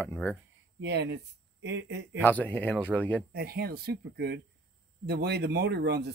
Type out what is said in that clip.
Front and rear. Yeah, and how's it handles really good? It handles super good. The way the motor runs,